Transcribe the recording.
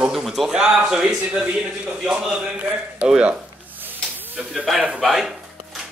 Wel noemen, toch? Ja, zoiets. We hebben hier natuurlijk nog die andere bunker. Oh ja. Loop je er bijna voorbij.